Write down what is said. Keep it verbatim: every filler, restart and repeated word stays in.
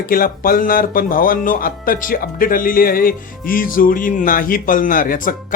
तारखेला पळणार. पण भावांनो, आत्ताची अपडेट आलेली आहे, ही जोडी नाही पळणार. याचं.